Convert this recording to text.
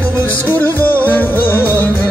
Skurwa.